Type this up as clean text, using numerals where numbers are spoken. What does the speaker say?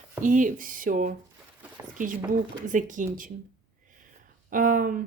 І все. Скетчбук закінчен.